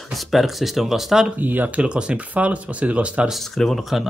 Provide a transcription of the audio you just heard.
Espero que vocês tenham gostado. E aquilo que eu sempre falo, se vocês gostaram, se inscrevam no canal.